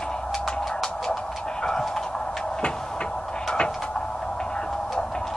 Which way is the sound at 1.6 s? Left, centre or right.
Centre.